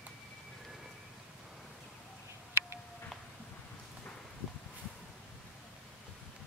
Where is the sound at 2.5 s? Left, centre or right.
Right.